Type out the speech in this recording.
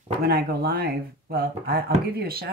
When I go live, well, I'll give you a shout.